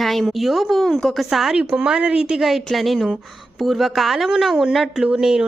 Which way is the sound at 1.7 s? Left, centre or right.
Right.